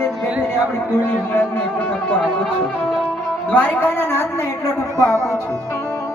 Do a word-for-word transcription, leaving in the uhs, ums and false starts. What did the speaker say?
બેઠેલી આપણી કુળની હિંગળાજને એટલો ઠપકો આપું છું, દ્વારિકાના નાથને એટલો ઠપકો આપું છું.